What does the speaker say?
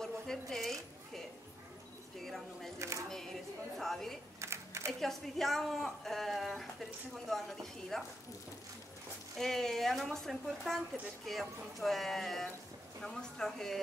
World Water Day, che vi spiegheranno meglio di me i responsabili, e che ospitiamo per il secondo anno di fila. E è una mostra importante perché appunto è una mostra che